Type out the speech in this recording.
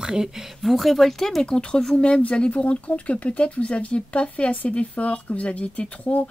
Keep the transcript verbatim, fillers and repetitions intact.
Vous révolter, mais contre vous-même. Vous allez vous rendre compte que peut-être vous n'aviez pas fait assez d'efforts, que vous aviez été trop